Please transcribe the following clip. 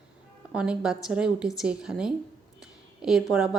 অনেক বাচ্চারাই উঠেছে এখানে। এরপর আবার।